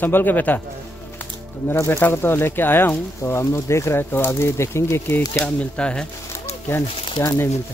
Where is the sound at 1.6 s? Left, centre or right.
Left.